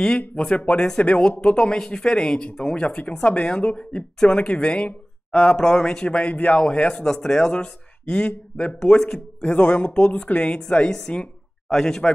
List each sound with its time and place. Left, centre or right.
0.4 s a man's voice: left
0.7 s a woman's voice: centre
5.6 s a man's voice: centre
9.4 s speech: left
9.9 s a man's voice: centre